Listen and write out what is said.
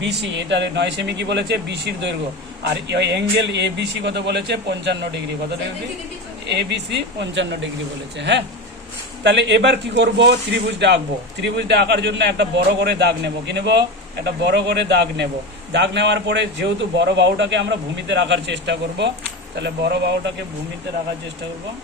BC, এটা 9 semi কি বলেছে? বিসির দৈর্ঘ্য। আর অ্যাঙ্গেল এবিসি কত বলেছে? 55 ডিগ্রি। কত degree? ABC 55 degree বলেছে। হ্যাঁ, তাহলে এবার কি করব? ত্রিভুজটা আঁকবো। ত্রিভুজটা আঁকার জন্য একটা বড় করে দাগ নেব। কি নেব? একটা বড় করে দাগ নেব। দাগ নেওয়ার পরে যেহেতু বড় বাহুটাকে আমরা ভূমিতে রাখার চেষ্টা করব, তাহলে বড় বাহুটাকে ভূমিতে রাখার চেষ্টা করব।